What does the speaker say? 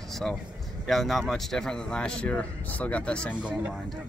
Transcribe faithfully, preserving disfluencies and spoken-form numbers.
So, yeah, not much different than last year. Still got that same goal in mind.